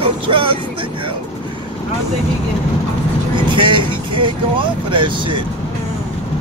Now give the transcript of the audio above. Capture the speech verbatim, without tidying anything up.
I'm trying to stick out. I don't think he can. He can't. He can't go off of that shit.